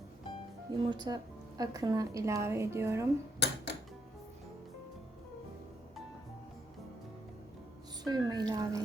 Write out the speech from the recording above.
Yumurta akını ilave ediyorum. Suyumu ilave